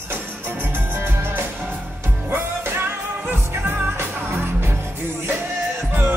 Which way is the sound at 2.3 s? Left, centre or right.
Right.